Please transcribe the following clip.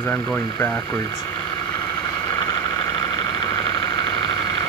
I'm going backwards.